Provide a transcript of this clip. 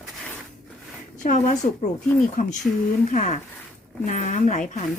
ชอบวัสดุปลูกที่มีความชื้นค่ะ น้ำไหลผ่าน